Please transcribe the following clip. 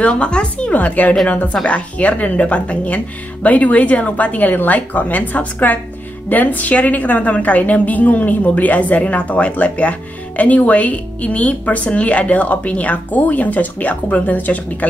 Makasih banget kalian udah nonton sampai akhir dan udah pantengin. By the way, jangan lupa tinggalin like, comment, subscribe, dan share ini ke teman-teman kalian yang bingung nih mau beli Azarine atau White Lab ya. Anyway, ini personally adalah opini aku, yang cocok di aku belum tentu cocok di kalian.